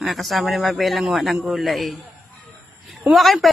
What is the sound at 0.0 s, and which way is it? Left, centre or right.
Speech, centre.